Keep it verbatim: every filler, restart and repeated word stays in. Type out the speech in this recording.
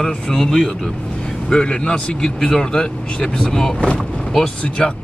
Sunuluyordu. Böyle nasıl git biz orada işte bizim o o sıcak.